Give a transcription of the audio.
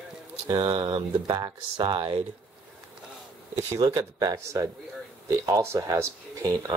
The back side, if you look at the back side, it also has paint.